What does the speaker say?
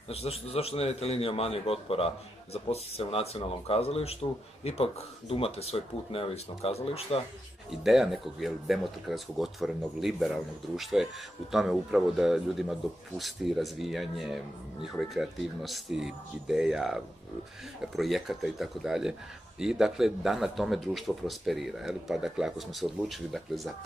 Znači, zašto ne idete linijom manjeg otpora, zaposliti se u nacionalnom kazalištu, ipak dumate svoj put neovisnog kazališta? Ideja nekog, jel, demokratskog, otvorenog, liberalnog društva je u tome upravo da ljudima dopusti razvijanje njihove kreativnosti, ideja, projekata i tako dalje. I, dakle, da na tome društvo prosperira. Jel? Pa, dakle, ako smo se odlučili, dakle, za